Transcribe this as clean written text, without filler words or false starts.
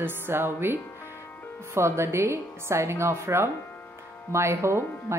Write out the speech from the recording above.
This week for the day, signing off from my home, my